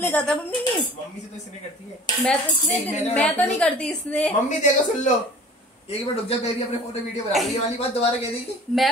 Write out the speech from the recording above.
ले जाता मम्मी की। मम्मी से तो इसने करती है। मैं तो नहीं करती इसने। मम्मी देखो सुन लो, एक मिनट रुक जा, मैं भी अपने फोन में वीडियो बना रही हूँ, ये वाली बात दोबारा कह देगी। मैं।